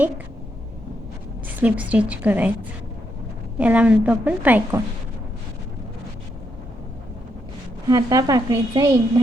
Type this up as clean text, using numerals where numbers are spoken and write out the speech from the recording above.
एक slip stitch करायचा. याला म्हणतो आपण पायकॉट. आता पाकळीचा एक.